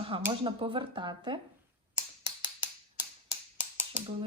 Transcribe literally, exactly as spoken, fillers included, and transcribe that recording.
Ага, можна повертати, щоб